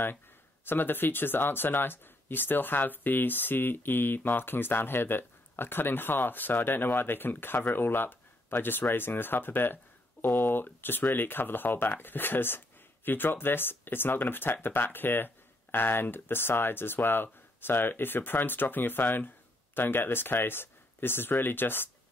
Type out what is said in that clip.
Some of the features that aren't so nice, you still have the CE markings down here that are cut in half, so I don't know why they couldn't cover it all up by just raising this up a bit, or just really cover the whole back, because if you drop this, it's not going to protect the back here and the sides as well. So if you're prone to dropping your phone, don't get this case. This is really just